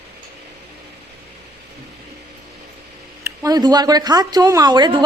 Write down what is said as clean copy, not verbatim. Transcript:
দুবার করে খাচ্ছ মা, ওরে দুবার।